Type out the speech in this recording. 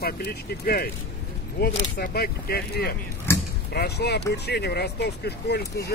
По кличке Гай. Возраст собаки 5 лет. Прошла обучение в Ростовской школе служебного.